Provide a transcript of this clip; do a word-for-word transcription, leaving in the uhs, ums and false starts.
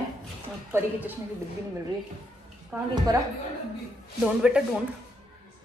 परी के चश्मे की डिब्बी नहीं मिल रही, कहाँ गई परा? ढूंढ बेटा ढूंढ।